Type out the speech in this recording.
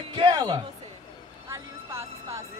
Aquela. Ali o espaço, espaço.